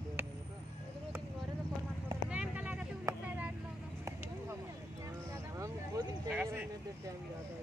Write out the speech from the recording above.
यत्रो दिन गरेर प्रमाणपत्र। टाइम का लागत उन लोग। हम खुद। टाइम।